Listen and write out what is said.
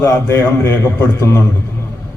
അദ്ദേഹം രേഖപ്പെടുത്തുന്നുണ്ട്.